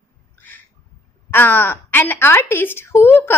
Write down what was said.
An artist who